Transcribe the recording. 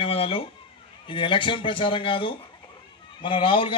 ధన్యవాదాలు. ఇది ఎలక్షన్ ప్రచారం కాదు. మన రాహుల్.